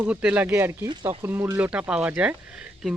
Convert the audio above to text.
হতে লাগে আর কি, তখন মূল্যটা পাওয়া যায়। কিন্তু।